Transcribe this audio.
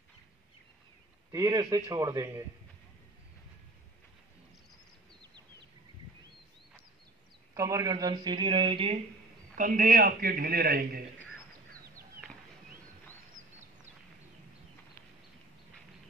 धीरे से छोड़ देंगे। कमर गर्दन सीधी रहेगी, कंधे आपके ढीले रहेंगे।